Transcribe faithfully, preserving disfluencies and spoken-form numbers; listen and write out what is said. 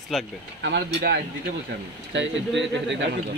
লাগবে। আমার দুইটা আইস দিতে বলছি আমি। চাই।